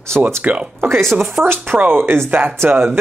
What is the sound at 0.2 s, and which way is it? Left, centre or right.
Speech, right.